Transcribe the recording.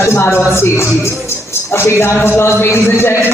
Kumar on stage, please. A big round of applause, ladies and gentlemen.